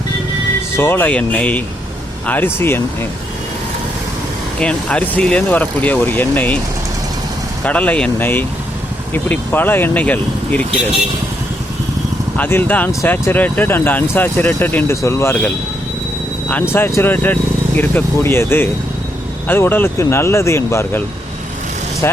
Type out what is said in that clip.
சோள எண்ணெய், அரிசி எண்ணெய், அரிசியிலேருந்து வரக்கூடிய ஒரு எண்ணெய், கடலை எண்ணெய், இப்படி பல எண்ணெய்கள் இருக்கிறது. அதில்தான் saturated and unsaturated என்று சொல்வார்கள். அன்சாச்சுரேட்டட் இருக்கக்கூடியது அது உடலுக்கு நல்லது என்பார்கள்.